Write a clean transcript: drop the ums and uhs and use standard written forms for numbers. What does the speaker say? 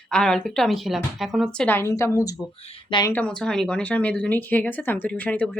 আর অল্প একটু আমি খেলাম। এখন হচ্ছে ডাইনিংটা মুছবো, ডাইনিংটা মোছা হয়নি, গণেশ আর মেয়ে দুজনেই খেয়ে গেছে, তো আমি তো টিউশনিতে বসে।